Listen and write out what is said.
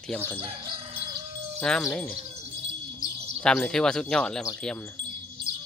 ທຽມເພິ່ນນີ້ ງາມເດ້ນີ້ ຊ່ຳນີ້ຖືວ່າສຸດຍອດແລ້ວຜັກທຽມນະ.